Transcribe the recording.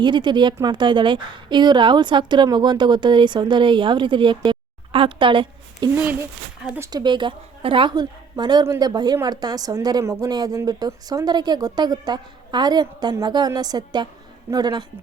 ಈ ರೀತಿ ರಿಯಾಕ್ಟ್ ಮಾಡ್ತಾ ಇದ್ದಾಳೆ. ಇದು ರಾಹುಲ್ ಸಾಕ್ತಿರೋ ಮಗು ಅಂತ ಗೊತ್ತಾದರೆ ಸೌಂದರ್ಯ ಯಾವ ರೀತಿ ರಿಯಾಕ್ಟ್ ಆಗ್ತಾಳೆ? ಇನ್ನು ಇಲ್ಲಿ ಆದಷ್ಟು ಬೇಗ ರಾಹುಲ್ ಮನೆಯವ್ರ ಮುಂದೆ ಬಯಲು ಮಾಡ್ತಾನೆ ಸೌಂದರ್ಯ ಮಗುನೇ ಅದಂದ್ಬಿಟ್ಟು. ಸೌಂದರ್ಯಕ್ಕೆ ಗೊತ್ತಾಗುತ್ತಾ ಆರ್ಯನ್ ತನ್ನ ಮಗ ಅನ್ನೋ ಸತ್ಯ? ನೋಡೋಣ.